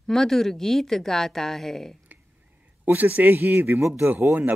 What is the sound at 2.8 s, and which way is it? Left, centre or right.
A man's voice, right.